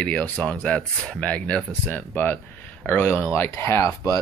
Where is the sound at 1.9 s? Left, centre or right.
Left.